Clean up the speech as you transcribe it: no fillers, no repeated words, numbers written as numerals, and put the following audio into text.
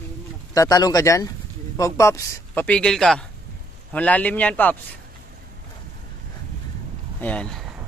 Tatalon ka dyan? Huwag, Paps. Papigil ka. Malalim yan, Paps. Ayan.